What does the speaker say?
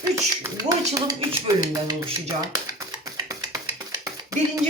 Bu açılım 3 bölümden oluşacak. Birinci